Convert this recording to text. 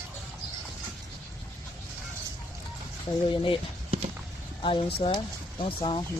တို့ယနေ့ အာရုံဆွမ်း သုံးဆောင်။